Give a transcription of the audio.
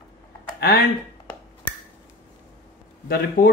And the report.